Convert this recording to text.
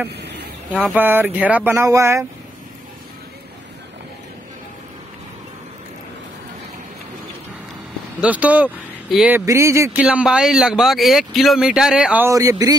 यहाँ पर घेरा बना हुआ है। दोस्तों ये ब्रिज की लंबाई लगभग 1 किलोमीटर है और ये ब्रिज।